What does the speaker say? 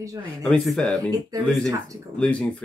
I mean, to be fair, I mean, losing